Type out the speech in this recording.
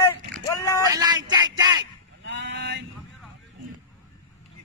One line. One line, check, check.